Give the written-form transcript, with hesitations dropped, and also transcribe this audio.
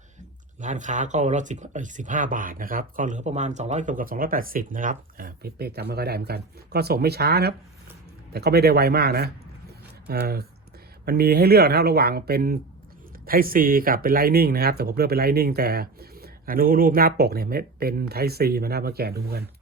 ร้านค้าก็ลด10อีก15 บาทนะครับ ก็เหลือประมาณ 200เกือบกับ280 นะครับเป๊ะๆจำไม่ค่อยได้เหมือนกัน ก็ส่งไม่ช้านะครับ แต่ก็ไม่ได้ไวมากนะ มันมีให้เลือกนะครับ ระหว่างเป็น Type C กับเป็น Lightning นะครับ แต่ผมเลือกเป็น Lightning แต่รูปหน้าปกเนี่ยไม่เป็น Type C มานะมาแกะดูกัน